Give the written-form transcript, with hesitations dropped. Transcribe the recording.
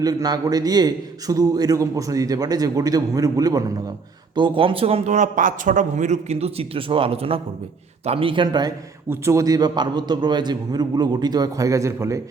উল্লেখ না করে দিয়ে শুধু এরকম প্রশ্ন দিতে পারে যে গঠিত ভূমিরূপগুলি বর্ণনা দাও। তো কমসে কম তোমরা 5-6টা ভূমিরূপ কিন্তু চিত্রসহ আলোচনা করবে। তো আমি এখানটায় উচ্চগতি বা পার্বত্য প্রবাহে যে ভূমিরূপগুলো গঠিত হয় ক্ষয়কাজের ফলে,